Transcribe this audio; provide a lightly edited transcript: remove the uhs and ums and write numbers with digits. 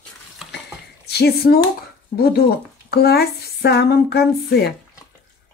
Чеснок буду класть в самом конце.